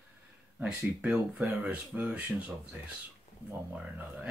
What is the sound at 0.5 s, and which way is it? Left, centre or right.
Speech, centre.